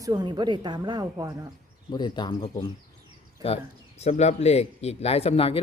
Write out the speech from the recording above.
ช่วงนี้บ่ได้ตามลาวพ่อเนาะ บ่ได้ตามครับผม ก็สำหรับเลขอีกหลายสำนักอยู่